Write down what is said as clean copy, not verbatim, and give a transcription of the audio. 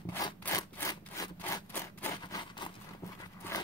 (no speech)